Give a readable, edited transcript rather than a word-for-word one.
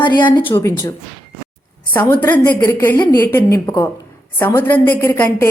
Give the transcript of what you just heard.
ఔదార్యాన్ని చూపించు. సముద్రం దగ్గరికి వెళ్ళి నీటిని నింపుకో. సముద్రం దగ్గరికంటే.